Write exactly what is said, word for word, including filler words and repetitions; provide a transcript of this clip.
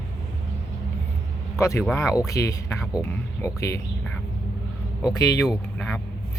ก็ถือว่าโอเคนะครับผมโอเคนะครับ โอเคอยู่นะครับ